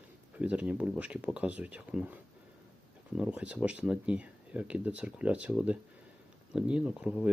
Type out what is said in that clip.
Повітряні бульбашки показують, як воно рухається. Бачите, на дні, як іде циркуляція води. На дні, ну, круговий.